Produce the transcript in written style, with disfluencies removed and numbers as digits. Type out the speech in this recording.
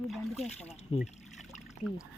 బండికి వేస్తావా?